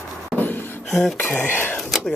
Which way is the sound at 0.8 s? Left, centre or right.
Centre.